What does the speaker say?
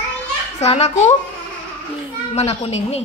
Celanaku mana kuning nih?